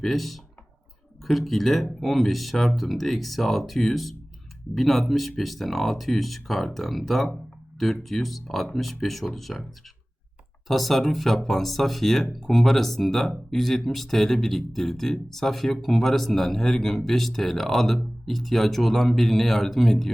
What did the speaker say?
5. 40 ile 15 çarptığımda eksi 600. 1065'ten 600 çıkardığımda 465 olacaktır. Tasarruf yapan Safiye kumbarasında 170 TL biriktirdi. Safiye kumbarasından her gün 5 TL alıp ihtiyacı olan birine yardım ediyor.